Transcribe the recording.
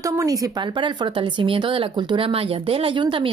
Municipal para el Fortalecimiento de la Cultura Maya del Ayuntamiento.